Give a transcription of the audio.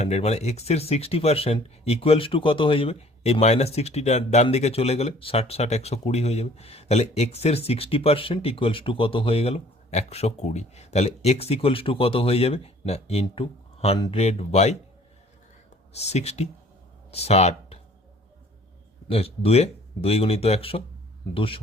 100, মানে এক্সের 60% equals to কত হয়ে যাবে? এই -60টা ডান দিকে চলে গেলে 60 60 120 হয়ে যাবে। তাহলে এক্সের 60% ইকুয়ালস টু কত হয়ে গেল? 120। তাহলে x equals to কত হয়ে যাবে না, ইন্টু 100 বাই 60, 60 দুয়ে দুই গুণিত 100, 200।